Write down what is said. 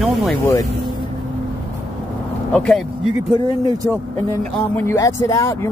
Normally would. Okay, you can put her in neutral, and then when you exit out, you're